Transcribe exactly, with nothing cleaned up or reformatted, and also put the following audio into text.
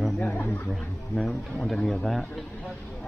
No, don't want any of that.